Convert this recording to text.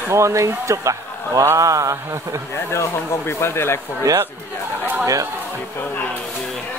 Morning 粥啊！哇！ Yeah, the Hong Kong people, they like porridge too. Yeah, they like Before we